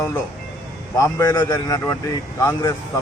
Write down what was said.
బాంబేలో జరిగినటువంటి కాంగ్రెస్.